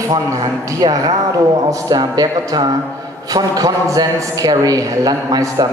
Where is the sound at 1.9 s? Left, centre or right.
Right.